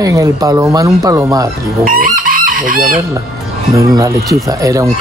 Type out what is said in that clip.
En el Palomar, un palomar. Digo, voy a verla. No era una lechuza, era un